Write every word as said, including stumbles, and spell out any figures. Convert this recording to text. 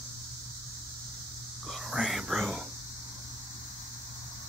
Gonna rain, bro.